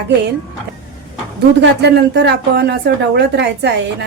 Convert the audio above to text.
लागेल. दूध घातल्यानंतर आपण असं ढवळत राहायचं आहे.